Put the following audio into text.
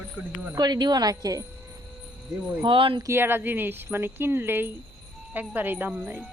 করে দিব না কে? হন কি একটা জিনিস, মানে কিনলেই একবারেই দাম নাই।